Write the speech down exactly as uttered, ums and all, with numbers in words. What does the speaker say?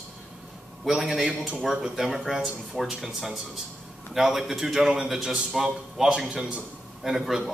Willing and able to work with Democrats and forge consensus. Now, like the two gentlemen that just spoke, Washington's in a gridlock.